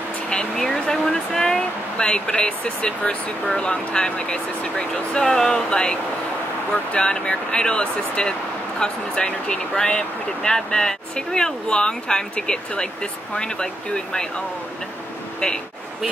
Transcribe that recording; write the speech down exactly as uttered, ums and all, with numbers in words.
ten years, I want to say. Like, but I assisted for a super long time. Like, I assisted Rachel Zoe, like, worked on American Idol, assisted costume designer Janie Bryant, who did Mad Men. It's taken me a long time to get to like this point of like doing my own thing. We